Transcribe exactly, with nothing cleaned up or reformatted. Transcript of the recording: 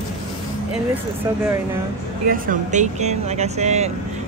And this is so good right now. You got some bacon, like I said.